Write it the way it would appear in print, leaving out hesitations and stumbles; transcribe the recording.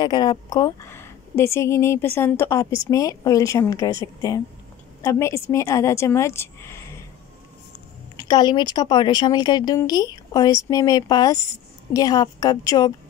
अगर आपको देसी घी नहीं पसंद तो आप इसमें ऑयल शामिल कर सकते हैं। अब मैं इसमें आधा चम्मच काली मिर्च का पाउडर शामिल कर दूंगी और इसमें मेरे पास ये half cup chopped.